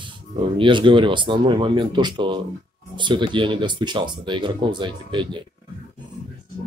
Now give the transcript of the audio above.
Я же говорю, основной момент то, что все-таки я не достучался до игроков за эти 5 дней.